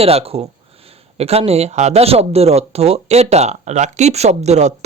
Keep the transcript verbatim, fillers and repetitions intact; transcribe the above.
রাখো। এখানে হাদা শব্দের অর্থ এটা, রাকিব শব্দের অর্থ।